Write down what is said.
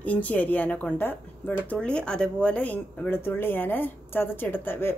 ഇഞ്ചി അരിയാനൊക്കെ ഉണ്ട്. വെളുത്തുള്ളി അതുപോലെ വെളുത്തുള്ളി ഞാൻ ചതച്ചെടുത്ത.